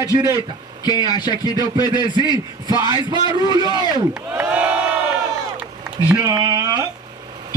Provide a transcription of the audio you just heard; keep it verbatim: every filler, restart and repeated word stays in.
Direita. Quem acha que deu PDzinho, faz barulho! Já!